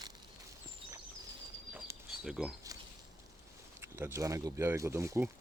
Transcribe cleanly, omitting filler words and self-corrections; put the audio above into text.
Z tego tak zwanego białego domku.